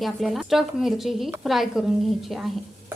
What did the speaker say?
आपल्याला स्टफ मिरची ही फ्राय करून घ्यायची आहे.